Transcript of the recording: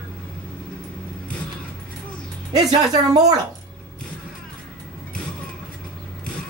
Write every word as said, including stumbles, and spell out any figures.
These guys are immortal!